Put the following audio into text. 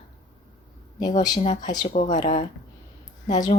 내 것이나 가지고 가라. 나중.